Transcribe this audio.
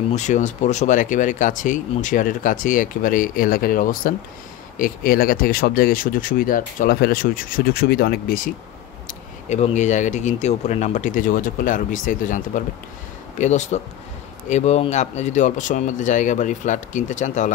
মুন্সিগঞ্জ পৌরসভার একেবারে কাছেই, মুন্সিহাটের কাছেই একেবারে এলাকার অবস্থান। এলাকা থেকে সব জায়গায় সুযোগ সুবিধা, চলাফেরার সুযোগ সুবিধা অনেক বেশি। এবং এই জায়গাটি কিনতে উপরের নাম্বারটিতে যোগাযোগ করলে আরও বিস্তারিত জানতে পারবেন প্রিয় দর্শক। এবং আপনি যদি অল্প সময়ের মধ্যে জায়গা বাড়ি ফ্ল্যাট কিনতে চান তাহলে।